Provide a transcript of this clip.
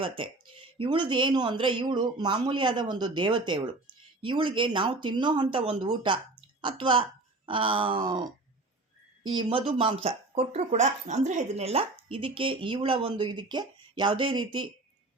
ದೇವತೆ. ಇವಳದ್ದು ಏನು ಅಂದರೆ, ಇವಳು ಮಾಮೂಲಿಯಾದ ಒಂದು ದೇವತೆ ಇವಳು. ಇವಳಿಗೆ ನಾವು ತಿನ್ನೋ ಅಂಥ ಒಂದು ಊಟ ಅಥವಾ ಈ ಮಧು ಮಾಂಸ ಕೊಟ್ಟರು ಕೂಡ, ಅಂದರೆ ಇದನ್ನೆಲ್ಲ ಇದಕ್ಕೆ ಇವಳ ಒಂದು ಇದಕ್ಕೆ ಯಾವುದೇ ರೀತಿ.